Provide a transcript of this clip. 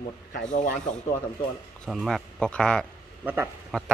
หมดขายประมาณสองตัวสามตัว ส่วนมากพ่อค้า มาตัด มาตัด